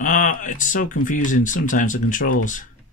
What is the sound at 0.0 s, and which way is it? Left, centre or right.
Speech, left.